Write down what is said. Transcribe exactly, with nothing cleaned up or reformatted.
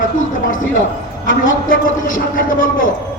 তুলতে পারছি না। আমি অন্তর্বর্তী সরকারকে বলবো।